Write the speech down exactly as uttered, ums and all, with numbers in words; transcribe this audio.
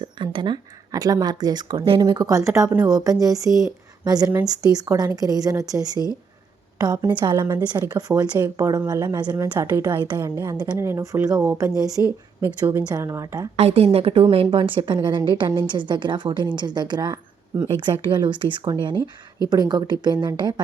అంతేనా? అట్లా మార్క్ చేసుకోండి. నేను మీకు కొలత టాప్ని ఓపెన్ చేసి మెజర్మెంట్స్ తీసుకోవడానికి రీజన్ వచ్చేసి, టాప్ని చాలామంది సరిగ్గా ఫోల్డ్ చేయకపోవడం వల్ల మెజర్మెంట్స్ అటు ఇటు అవుతాయండి. అందుకని నేను ఫుల్గా ఓపెన్ చేసి మీకు చూపించాను అనమాట. అయితే ఇందాక two main points చెప్పాను కదండి, టెన్ ఇంచెస్ దగ్గర, ఫోర్టీన్ ఇంచెస్ దగ్గర ఎగ్జాక్ట్గా లూజ్ తీసుకోండి అని. ఇప్పుడు ఇంకొక టిప్ ఏంటంటే.